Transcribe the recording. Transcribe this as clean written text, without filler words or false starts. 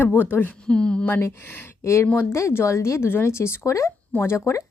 বোতল মানে এর মধ্যে জল দিয়ে দুজনে চিজ করে মজা করে।